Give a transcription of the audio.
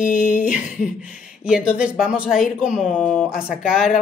Y entonces vamos a ir como a sacar.